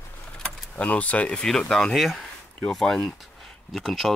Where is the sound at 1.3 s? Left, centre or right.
Centre.